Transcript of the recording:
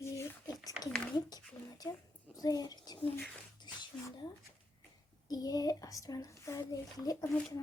Bir etkinlik bulmaca. Uzay aracının dışında diye astronotlarla ilgili.